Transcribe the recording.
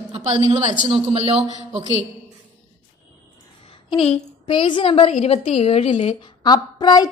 അപ്പൊ അത് നിങ്ങൾ വരച്ചു നോക്കുമല്ലോ. ഓക്കെ, ഇനി പേജ് നമ്പർ 27 upright.